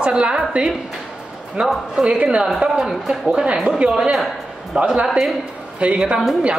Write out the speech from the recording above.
Xanh lá tím, nó có nghĩa cái nền tóc của khách hàng bước vô đó nha, đỏ xanh lá tím thì người ta muốn nhận.